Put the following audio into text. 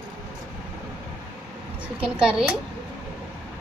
Chicken curry.